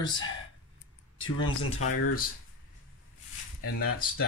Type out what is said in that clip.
Two rims and tires, and that stack.